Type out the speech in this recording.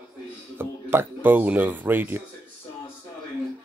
The backbone of radio.